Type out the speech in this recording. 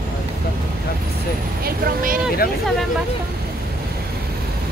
El Promérica. Aquí se ven bastante.